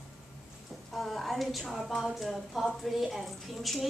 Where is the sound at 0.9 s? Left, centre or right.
Centre.